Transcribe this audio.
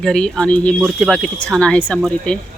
घरी. आणि ही मूर्ती बा किती छान आहे समोर इथे.